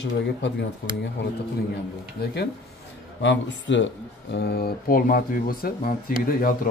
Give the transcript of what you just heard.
Подгонять qilingan holatda qilingan bu. Lekin mana bu usti pol матовый bo'lsa, mana bu tagida yaltiroq.